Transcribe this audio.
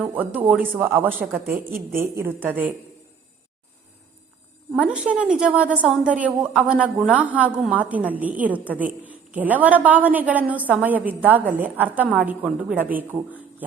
ಒದ್ದು ಓಡಿಸುವ ಅವಶ್ಯಕತೆ ಇದ್ದೇ ಇರುತ್ತದೆ. ಮನುಷ್ಯನ ನಿಜವಾದ ಸೌಂದರ್ಯವು ಅವನ ಗುಣ ಹಾಗೂ ಮಾತಿನಲ್ಲಿ ಇರುತ್ತದೆ. ಕೆಲವರ ಭಾವನೆಗಳನ್ನು ಸಮಯವಿದ್ದಾಗಲೇ ಅರ್ಥ ಮಾಡಿಕೊಂಡು ಬಿಡಬೇಕು.